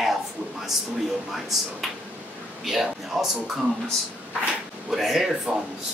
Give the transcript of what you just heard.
Have with my studio mic, so yeah. It also comes with a headphones.